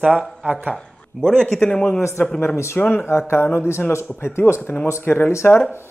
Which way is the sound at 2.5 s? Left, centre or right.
Left.